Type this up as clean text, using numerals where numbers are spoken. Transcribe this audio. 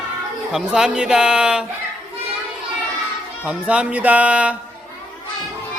감사합니다. 감사합니다.